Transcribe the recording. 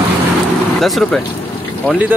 10 रुपये ओनली।